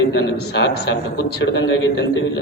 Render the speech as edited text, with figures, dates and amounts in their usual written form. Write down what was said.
ನನಗೆ ಸಾಕು ಸಾಕು ಹುಚ್ಚ ಹಿಡ್ದಂಗೆ ಆಗೈತೆ ಅಂತೀವಿಲ್ಲ.